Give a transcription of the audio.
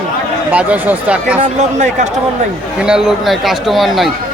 বাজার সস্তা। কেনার লোক নাই, কাস্টমার নাই। কেনার লোক নাই, কাস্টমার নাই।